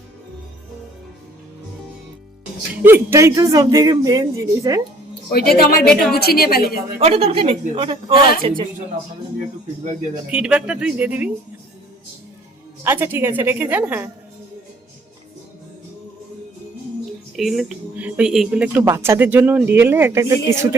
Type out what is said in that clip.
এটাই তো সব থেকে মেন জিনিস। হ্যাঁ। ওইটাই তো আমার বেটু গুছিয়ে নিয়ে পালিয়ে যাবে। ওটা দরকার নেই, ওটা ও আচ্ছা আচ্ছা। আপনাদের একটু ফিডব্যাক দিয়ে দেন। ফিডব্যাকটা তুই দিয়ে দিবি। আচ্ছা ঠিক আছে, রেখে যান। হ্যাঁ, এইগুলো একটু বাচ্চাদের জন্য নিয়ে এলে একটা একটা টিস্যুতে।